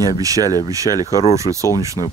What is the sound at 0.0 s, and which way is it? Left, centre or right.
Speech, right.